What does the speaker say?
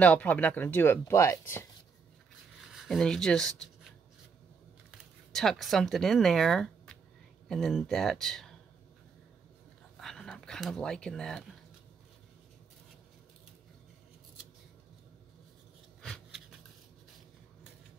No, I'm probably not going to do it, but, and then you just tuck something in there, and then that, I don't know, I'm kind of liking that.